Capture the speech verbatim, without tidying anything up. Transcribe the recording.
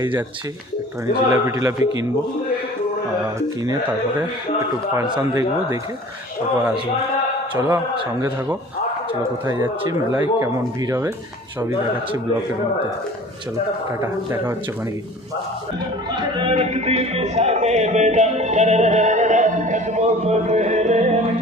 এই যাচ্ছি, একটুখানি জিলাপি টিলাপি কিনবো, কিনে তারপরে একটু ফাংশান দেখবো, দেখে তারপর আসবো। চলো সঙ্গে থাকো। চলো কোথায় যাচ্ছি, মেলায় কেমন ভিড় হবে সবই দেখাচ্ছি ব্লগের মধ্যে। চলো টাটা, দেখা হচ্ছে ওখানে গিয়ে।